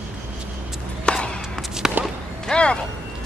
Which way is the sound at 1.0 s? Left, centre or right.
Centre.